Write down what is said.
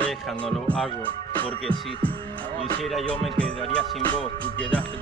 Pareja, no lo hago porque si lo hiciera yo me quedaría sin voz. Tú quedaste.